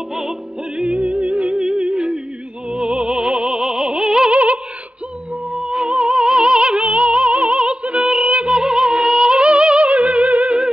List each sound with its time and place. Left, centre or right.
0.1 s music: centre
0.8 s music: right
1.6 s music: right
2.7 s opera: right
4.3 s music: right
5.6 s music: right
8.3 s music: right
8.5 s music: right
9.3 s music: right